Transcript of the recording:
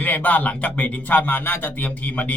เล่นบ้านหลังจากเบรกทีมชาติมาน่าจะเตรียมทีมมาดี